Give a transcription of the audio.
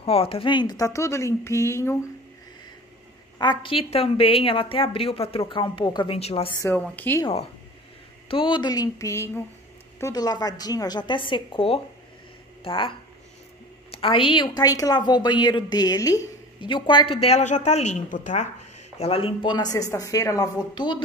Ó, tá vendo? Tá tudo limpinho. Aqui também, ela até abriu pra trocar um pouco a ventilação aqui, ó. Tudo limpinho, tudo lavadinho, ó, já até secou, tá? Aí, o Kaique lavou o banheiro dele e o quarto dela já tá limpo, tá? Ela limpou na sexta-feira, lavou tudo.